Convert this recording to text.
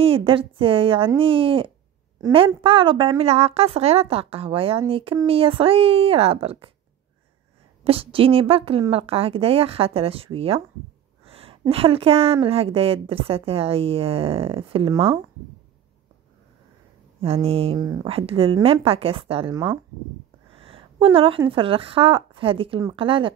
درت يعني même pas ربع ملعقة صغيرة تاع قهوة، يعني كمية صغيرة برك باش تجيني برك المرقه هكذايا خاطره شوية. نحل كامل هكذايا الدرسه تاعي في الماء، يعني واحد ال même pas كاس تاع الماء، ونروح نفرخها في هذيك المقله اللي.